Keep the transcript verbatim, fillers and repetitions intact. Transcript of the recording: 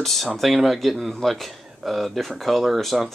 I'm thinking about getting like a different color or something.